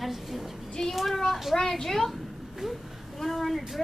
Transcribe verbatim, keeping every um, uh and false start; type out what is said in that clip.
Do you want to run, run a drill? You want to run a drill?